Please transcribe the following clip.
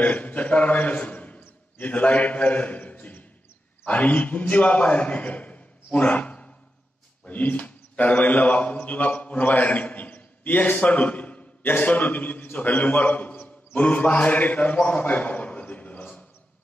तुमच्या टर्बाईनला सोडली, इथं लाईट तयार झाली तुमची आणि इथून जी वाफ बाहेर निघत पुन्हा, म्हणजे टर्बाईनला वापरून जी वाफ पुन्हा बाहेर निघते ती एक्सपांड होते. एक्सपांड होते म्हणजे तिचं व्हॉल्यूम वाढतो, म्हणून बाहेर निघताना मोठा पाईप वापरतात एकदम असं.